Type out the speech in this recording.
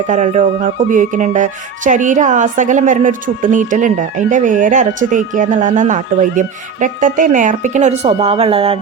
കരൾ രോഗങ്ങൾക്ക് ഉപയോഗിക്കുന്നുണ്ട്. ശരീരം ആസകലം വരുന്ന ഒരു ചുട്ടുനീറ്റലുണ്ട്, അതിൻ്റെ വേര് അരച്ച് തേക്കുക എന്നുള്ളതാണ് നാട്ടുവൈദ്യം. രക്തത്തെ നേർപ്പിക്കുന്ന ഒരു സ്വഭാവമുള്ളതാണ്.